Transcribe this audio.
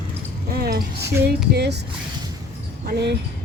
হ্যাঁ, সেই টেস্ট মানে।